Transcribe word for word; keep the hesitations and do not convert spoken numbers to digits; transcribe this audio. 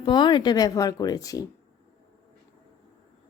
পর এটা ব্যবহার করেছি।